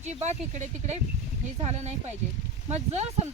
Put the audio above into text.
अजिबात इकडे तिकडे हे झालं नाही पाहिजे. मग जर समजा.